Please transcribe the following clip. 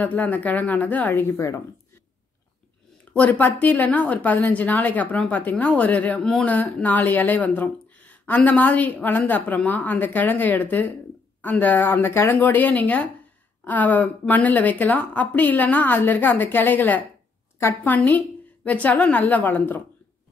அந்த கிழங்கானது அழுகி போயிடும். ஒரு 10 இல்லைன்னா ஒரு 15 நாளைக்கு அப்புறம் பார்த்தீங்கன்னா ஒரு 3-4 இலை வந்துடும். அந்த மாதிரி வளர்ந்த அப்புறமா அந்த கிழங்கை எடுத்து அந்த அந்த கிழங்கோடையே நீங்கள் மண்ணில் வைக்கலாம். அப்படி இல்லைன்னா அதில் இருக்க அந்த கிளைகளை கட் பண்ணி வச்சாலும் நல்லா வளர்ந்துரும்.